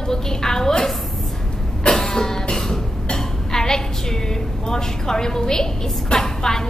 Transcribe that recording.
Working hours, I like to watch Korean movie. It's quite fun.